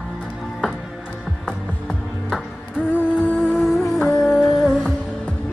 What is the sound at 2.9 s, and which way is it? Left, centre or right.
Music, centre.